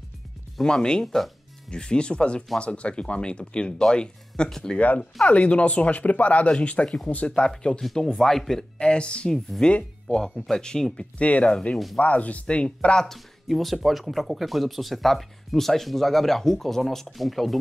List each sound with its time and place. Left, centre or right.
0.6 s speech: centre
1.0 s speech: centre
1.7 s speech: centre
4.7 s speech: left; by 8.6 s centre
8.7 s speech: centre
10.0 s speech: centre
11.1 s speech: left
13.0 s speech: centre